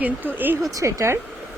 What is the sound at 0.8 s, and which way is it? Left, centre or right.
Speech, right.